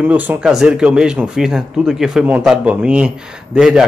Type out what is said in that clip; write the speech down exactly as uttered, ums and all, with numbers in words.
O meu som caseiro que eu mesmo fiz, né? Tudo aqui foi montado por mim, desde a